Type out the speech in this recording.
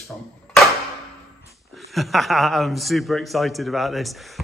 I'm super excited about this.